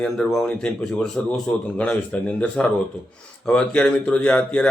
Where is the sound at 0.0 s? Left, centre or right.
Centre.